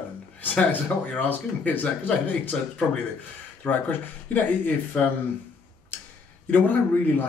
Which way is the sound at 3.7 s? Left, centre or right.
Left.